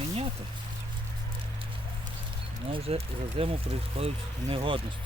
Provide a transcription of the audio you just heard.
Міняти. Вона вже за зиму приходить в негодність.